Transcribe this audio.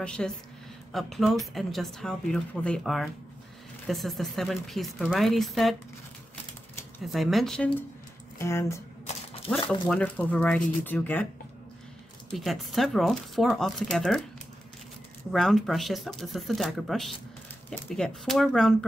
Brushes up close and just how beautiful they are. This is the 7-piece variety set, as I mentioned, and what a wonderful variety you do get. We get several, 4 altogether, round brushes. Oh, this is the dagger brush. Yep, we get 4 round